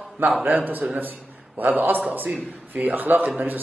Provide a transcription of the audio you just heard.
معه، لا ينتصر لنفسه. وهذا أصل أصيل في أخلاق النبي.